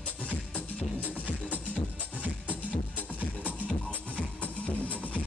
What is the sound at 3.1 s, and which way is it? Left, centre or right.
Music, left.